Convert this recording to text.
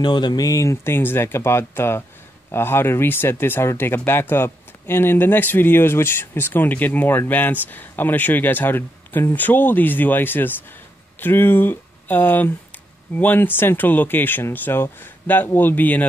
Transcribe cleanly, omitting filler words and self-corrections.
Know the main things like about the how to reset this, how to take a backup. And in the next videos, which is going to get more advanced, I'm going to show you guys how to control these devices through one central location. So that will be another.